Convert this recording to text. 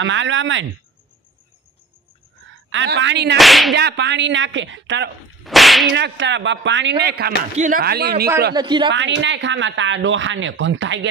આમ હાલવા માંડ. આ પાણી નાખી જા, પાણી નાખી તારો પાણી નાખ, તારા બાપ પાણી નાખ આમાં. હાલી નીકળો, પાણી નાખ આમાં, તારા ડોહાને ગંધાઈ.